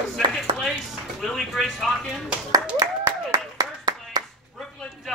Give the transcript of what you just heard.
Second place, Lily Grace Hawkins. And in first place, Brooklyn.